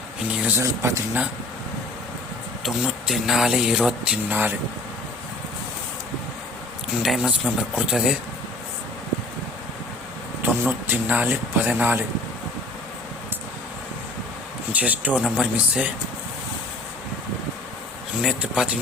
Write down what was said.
இன்னைக்கு ரிசல்ட் பார்த்தீங்கன்னா 94 24. Diamonds member கொடுத்தது 94 14. ஜஸ்ட் ஒரு நம்பர் மிஸ்ஸு. நேற்று பார்த்தீங்கன்னா.